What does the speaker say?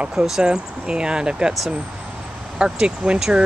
Alcosa, and I've got some Arctic winter